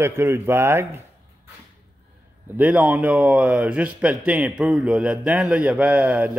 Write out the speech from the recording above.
De creux de vague. Regardez, là, on a juste pelleté un peu. Là-dedans, là, il y avait de